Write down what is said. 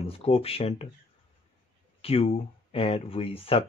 Coefficient q, and we